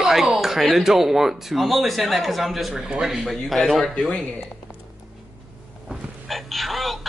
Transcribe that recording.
I kind of don't want to. I'm only saying that because I'm just recording, but you guys are doing it. A true.